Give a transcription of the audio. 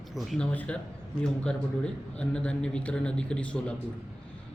नमस्कार, मी ओंकार पडोळे, अन्नधान्य वितरण अधिकारी, सोलापूर.